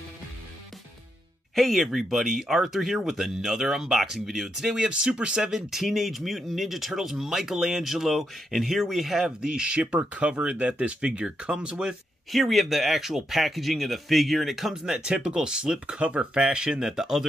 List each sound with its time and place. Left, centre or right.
1.5 s speech: centre
4.7 s speech: centre
9.4 s speech: centre
12.3 s speech: centre